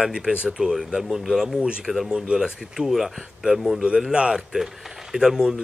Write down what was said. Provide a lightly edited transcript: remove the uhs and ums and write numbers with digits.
Grandi pensatori, dal mondo della musica, dal mondo della scrittura, dal mondo dell'arte e dal mondo